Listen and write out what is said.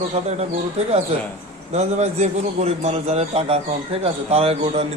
খাটো একটা গরু, ঠিক আছে? হ্যাঁ। ধরেন যে ভাই যে কোনো গরিব মানুষ যারা টাকা কম, ঠিক আছে, তারা গরুটা।